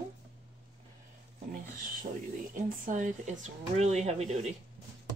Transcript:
Let me show you the inside. It's really heavy duty.